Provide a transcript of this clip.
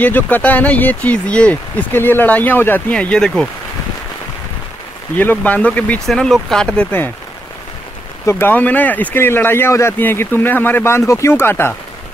ये जो कटा है ना ये चीज़, ये इसके लिए लड़ाइयाँ हो जाती हैं। ये देखो, ये लोग बांधों के बीच से ना लोग काट देते हैं, तो गांव में ना इसके लिए लड़ाइयाँ हो जाती हैं कि तुमने हमारे बांध को क्यों काटा।